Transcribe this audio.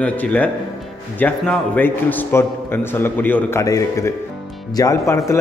கிளிநொச்சியில் Jaffna vehicle spot என்று சொல்லக்கூடிய ஒரு கடை இருக்குது. யாழ்ப்பாணத்தில்.